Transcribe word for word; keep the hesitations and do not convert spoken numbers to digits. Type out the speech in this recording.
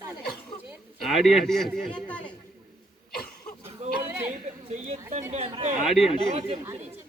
Audience. Audience.